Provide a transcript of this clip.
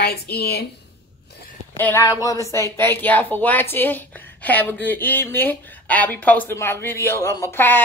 Night's End. And I want to say thank y'all for watching. Have a good evening. I'll be posting my video on my pie.